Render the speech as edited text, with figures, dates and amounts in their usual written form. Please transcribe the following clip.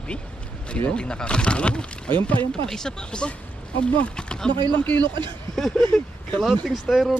Lagi nating nakakasama. Ayun pa, ayun pa. Isa pa. Aba, nakailang kilo ka na. Kalating styro.